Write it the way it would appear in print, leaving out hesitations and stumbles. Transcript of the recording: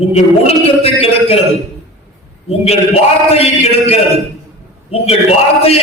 உங்கள் ஒழுக்கத்தை கெடுக்கிறது, உங்கள் வார்த்தையை கெடுக்கிறது, உங்கள் வார்த்தையை.